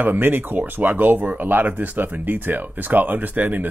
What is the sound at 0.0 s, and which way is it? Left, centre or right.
Speech, right.